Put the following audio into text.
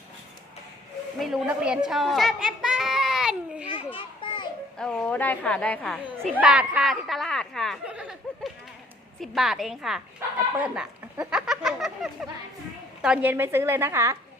ไม่รู้นักเรียนชอบ ชอบแอปเปิ้ล โอ้ได้ค่ะได้ค่ะ10 บาทค่ะที่ตลาดค่ะ10 บาทเองค่ะแอปเปิลอะ ตอนเย็นไปซื้อเลยนะคะ